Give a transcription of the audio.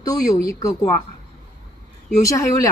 都有一个瓜，有些还有两。